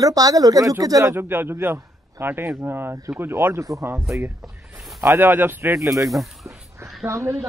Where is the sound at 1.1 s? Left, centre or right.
Right.